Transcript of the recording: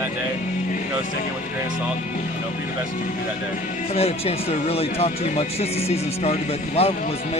That day, take it with a grain of salt and be the best that you can be that day. I haven't had a chance to really talk to you much since the season started, but a lot of it was made.